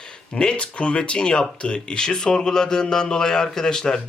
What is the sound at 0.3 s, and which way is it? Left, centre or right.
Speech, left.